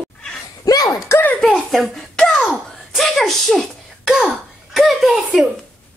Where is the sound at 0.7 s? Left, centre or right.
Left.